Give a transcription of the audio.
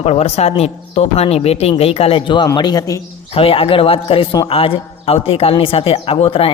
પણ વરસાદની તોફાની બેટિંગ ગઈકાલે જોવા મળી હતી. હવે આગળ વાત કરીશું આજ આવતીકાલની સાથે આગોતરા.